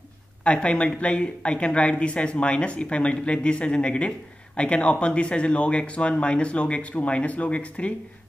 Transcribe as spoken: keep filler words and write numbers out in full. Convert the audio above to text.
If I multiply, I can write this as minus. If I multiply this as a negative, I can open this as a log x one minus log x two minus log x three.